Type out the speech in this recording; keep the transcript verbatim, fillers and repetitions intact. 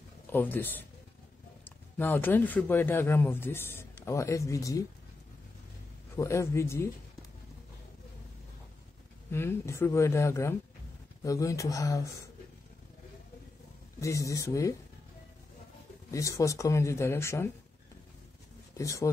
Of this. Now, drawing the free body diagram of this, our F B D, for F B D, mm, the free body diagram, we're going to have this this way, this force coming this direction, this force.